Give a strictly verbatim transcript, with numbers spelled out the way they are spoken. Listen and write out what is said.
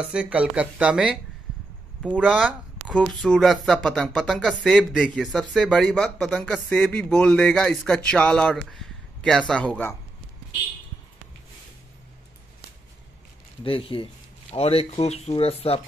से कलकत्ता में पूरा खूबसूरत सा पतंग। पतंग का शेप देखिए, सबसे बड़ी बात पतंग का शेप ही बोल देगा इसका चाल और कैसा होगा। देखिए और एक खूबसूरत सा।